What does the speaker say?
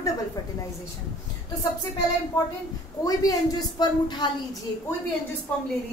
Double fertilization. तो सबसे पहला इंपॉर्टेंट, कोई भी एंजियोस्पर्म उठा लीजिए, कोई भी एंजियोस्पर्म ले लीजिए।